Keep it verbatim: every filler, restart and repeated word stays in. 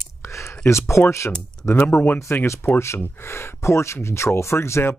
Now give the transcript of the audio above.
is portion. The number one thing is portion. Portion control. For example,